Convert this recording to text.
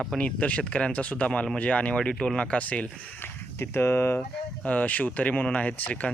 आपण इतर शेतकऱ्यांचा सुद्धा माल, म्हणजे आणेवाडी टोल नाका असेल, तिथं शिवतरे म्हणून आहेत, श्रीकांत.